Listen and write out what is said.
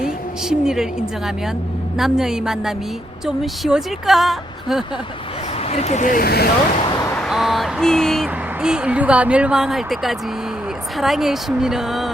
심리를 인정하면 남녀의 만남이 좀 쉬워질까? 이렇게 되어 있네요. 이 인류가 멸망할 때까지 사랑의 심리는